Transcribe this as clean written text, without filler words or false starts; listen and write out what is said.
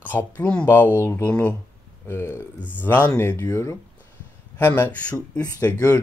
Kaplumbağa olduğunu zannediyorum. Hemen şu üstte gördüğünüz.